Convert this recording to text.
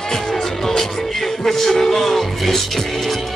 Yeah, push it along. This dream.